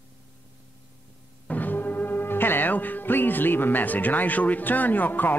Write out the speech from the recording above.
Hello, please leave a message and I shall return your call.